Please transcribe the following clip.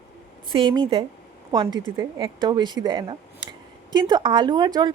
সেমই দেয় কোয়ান্টিটিতে, একটাও বেশি দেয় না। কিন্তু আলু আর জল।